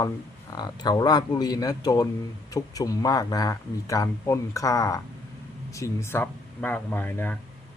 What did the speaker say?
แถวราชบุรีนะโจรชุกชุมมากนะฮะมีการปล้นฆ่า ชิงทรัพย์มากมายนะ